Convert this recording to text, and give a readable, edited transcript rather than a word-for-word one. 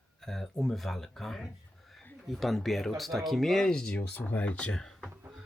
Umywalka. I pan Bierut takim jeździł, słuchajcie.